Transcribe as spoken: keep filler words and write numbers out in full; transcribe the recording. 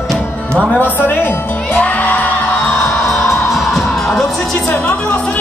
Máme vás tady? A do třetice, máme vás tady!